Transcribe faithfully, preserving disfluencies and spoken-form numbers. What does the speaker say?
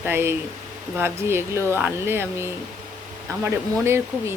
তাই ভাবছি এগুলো আনলে আমি, আমার মনের খুব।